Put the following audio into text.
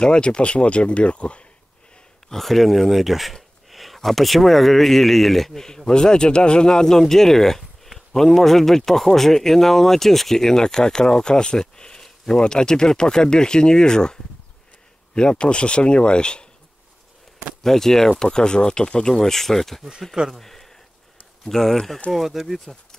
Давайте посмотрим бирку. А хрен ее найдешь. А почему я говорю или-или? Вы знаете, даже на одном дереве он может быть похож и на алматинский, и на кровокрасный. Вот. А теперь пока бирки не вижу, я просто сомневаюсь. Дайте я его покажу, а то подумают, что это. Ну, шикарно. Да. Такого добиться.